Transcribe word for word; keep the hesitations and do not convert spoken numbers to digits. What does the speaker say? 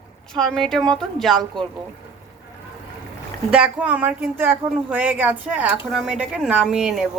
ছয় মিনিটের মতন জাল করব। দেখো আমার কিন্তু এখন হয়ে গেছে, এখন আমি এটাকে নামিয়ে নেব।